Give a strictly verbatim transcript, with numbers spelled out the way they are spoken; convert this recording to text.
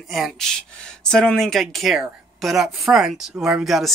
Inch. So I don't think I'd care. But up front, where I've got a